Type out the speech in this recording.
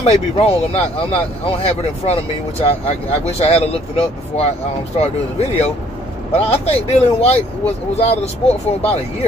May be wrong. I don't have it in front of me, which I wish I had looked it up before I started doing the video. But I think Dillian Whyte was out of the sport for about a year.